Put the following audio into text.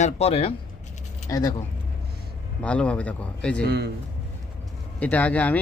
এরপরে এই দেখো ভালোভাবে দেখো, এই যে এটা আগে আমি।